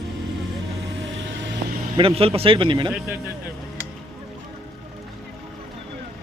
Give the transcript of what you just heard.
Madam, ಸ್ವಲ್ಪ side ಬನ್ನಿ madam.